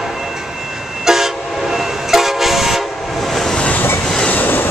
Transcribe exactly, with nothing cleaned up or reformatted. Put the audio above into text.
(no speech)